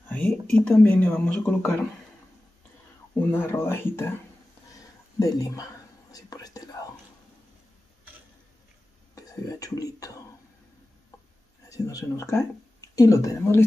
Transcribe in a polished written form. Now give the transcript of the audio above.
Ahí, y también le vamos a colocar una rodajita de lima, así por este lado, que se vea chulito. Así no se nos cae y lo tenemos listo.